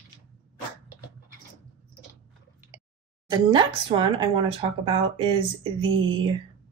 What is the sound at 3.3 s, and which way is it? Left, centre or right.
Speech, centre.